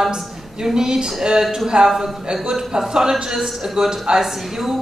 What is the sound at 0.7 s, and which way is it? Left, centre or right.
A man's voice, right.